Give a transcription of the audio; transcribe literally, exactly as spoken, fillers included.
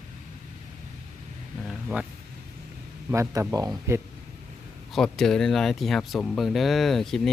อ่าวัด บ้านตะบองเพชร ขอบเจอหลายๆที่รับสมเบิ่งเด้อคลิปนี้.